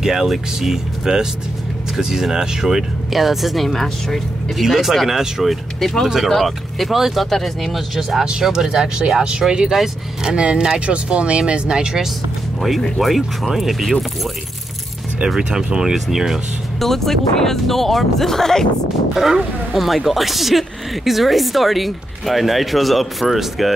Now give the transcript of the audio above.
Galaxy vest. It's because he's an asteroid. Yeah, that's his name, Asteroid. He looks like an asteroid. He looks like a rock. They probably thought that his name was just Astro, but it's actually Asteroid, you guys. And then Nitro's full name is Nitrous. Why are you crying like a little boy? It's every time someone gets near us. It looks like he has no arms and legs. Oh my gosh. He's already starting. All right, Nitro's up first, guys.